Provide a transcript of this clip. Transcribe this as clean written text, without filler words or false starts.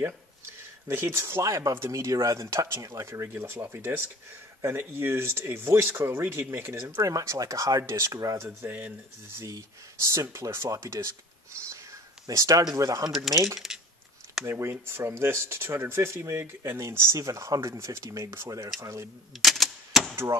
The heads fly above the media rather than touching it like a regular floppy disk, and it used a voice coil readhead mechanism, very much like a hard disk rather than the simpler floppy disk. They started with 100 meg, they went from this to 250 meg, and then 750 meg before they were finally dropped.